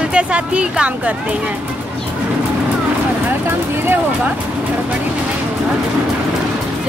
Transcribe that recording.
साथ ही काम करते हैं। और हर काम धीरे होगा, गड़बड़ी में नहीं होगा।